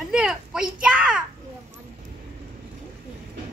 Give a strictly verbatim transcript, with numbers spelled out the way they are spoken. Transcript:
અને પૈસા.